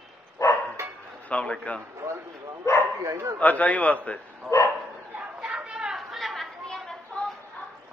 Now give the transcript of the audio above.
السلام علیکم۔ اچھا، ایں واسطے۔